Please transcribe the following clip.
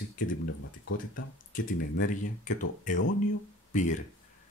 Και την πνευματικότητα και την ενέργεια και το αιώνιο πυρ.